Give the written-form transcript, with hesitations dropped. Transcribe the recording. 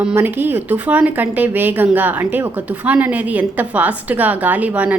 మనకి తుఫాను కంటే వేగంగా, అంటే ఒక తుఫాన్ అనేది ఎంత ఫాస్ట్గా గాలి వాన.